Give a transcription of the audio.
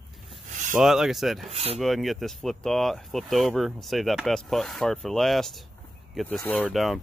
But like I said, we'll go ahead and get this flipped over. We'll save that best part for last. Get this lowered down.